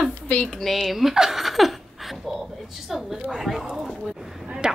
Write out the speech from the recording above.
A fake name. Bulb. It's just a little light bulb with.